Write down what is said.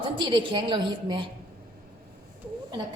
ทันทีได้แข็งแล้วเห็ดแหม มัน